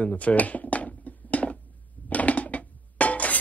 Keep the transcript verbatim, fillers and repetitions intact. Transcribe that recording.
In the fish.